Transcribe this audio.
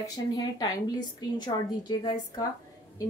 Collection है, timely screenshot दीजिएगा इसका।